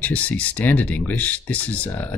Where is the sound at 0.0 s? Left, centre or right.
Centre.